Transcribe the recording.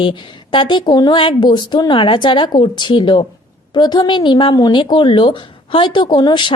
তাতে কোনো এক বস্তু নাড়াচাড়া করছিল। প্রথমে নিমা মনে করল হয়তো কোনো।